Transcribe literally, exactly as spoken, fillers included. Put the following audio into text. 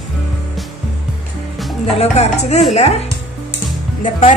இந்த அளவுக்கு அரைச்சது இதில் இந்த.